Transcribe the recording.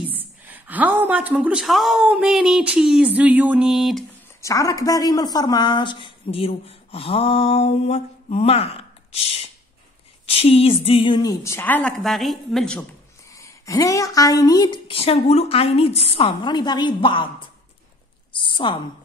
How much، ما نقولوش how many cheese do you need، شحال راك باغي من الفرماج، نديرو how much cheese do you need، شحال راك باغي من الجبن. هنايا I need، كيش نقولوا I need some، راني باغي بعض، some.